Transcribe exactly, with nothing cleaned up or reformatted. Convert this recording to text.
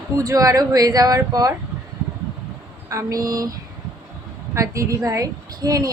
পুজো আরও হয়ে যাওয়ার পর আমি আর দিদিভাই খেয়ে নিয়ে।